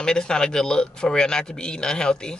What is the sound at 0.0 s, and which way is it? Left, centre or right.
Speech, centre.